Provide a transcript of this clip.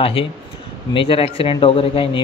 आहे. Major accident वगैरे काही नाही.